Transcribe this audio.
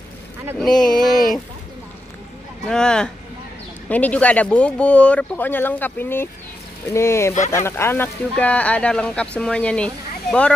Nih. Nah, ini juga ada bubur, pokoknya lengkap ini. Ini buat anak-anak juga ada lengkap semuanya nih.